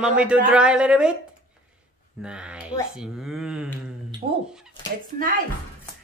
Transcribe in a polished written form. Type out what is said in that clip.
Mommy to try a little bit. Nice. Oh, it's nice.